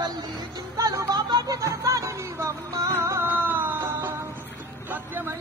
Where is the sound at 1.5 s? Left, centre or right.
Right.